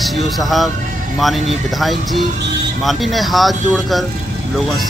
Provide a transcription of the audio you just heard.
CO साहब, माननीय विधायक जी, माननीय ने हाथ जोड़कर लोगों से।